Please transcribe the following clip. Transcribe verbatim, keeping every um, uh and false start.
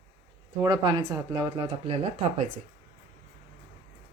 थोडं पाण्याचा हात लावत लावत आपल्याला थापायचे.